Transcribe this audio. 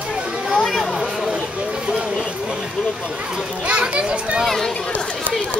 私一人で。